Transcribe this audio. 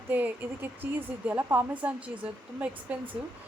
ಮತ್ತು ಇದಕ್ಕೆ ಚೀಸ್ ಇದೆಯಲ್ಲ, ಪಾರ್ಮೆಸಾನ್ ಚೀಸ್, ಅದು ತುಂಬ ಎಕ್ಸ್ಪೆನ್ಸಿವ್.